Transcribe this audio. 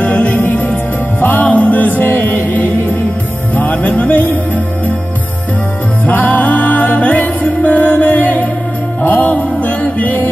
Licht van de zee. Vaar met me mee, vaar met me mee, om de